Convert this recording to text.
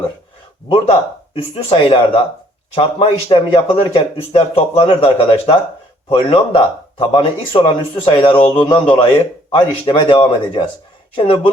Burada üslü sayılarda çarpma işlemi yapılırken üstler toplanırdı arkadaşlar. Polinom da tabanı x olan üslü sayılar olduğundan dolayı aynı işleme devam edeceğiz. Şimdi bunu